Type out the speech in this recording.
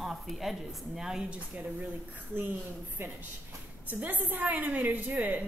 Off the edges. And now you just get a really clean finish. So this is how animators do it.